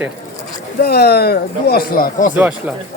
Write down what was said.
এটা 2 লাখ। 10 লাখ।